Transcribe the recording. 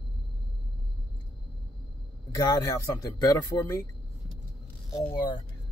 God have something better for me, or